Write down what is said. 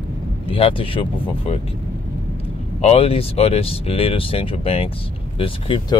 You have to show proof of work. All these other little central banks, those crypto